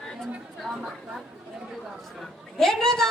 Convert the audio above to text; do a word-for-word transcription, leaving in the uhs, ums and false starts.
Emre.